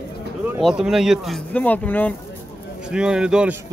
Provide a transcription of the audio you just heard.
6 million 700 dedim, 6 million shuni yonida olishibdi.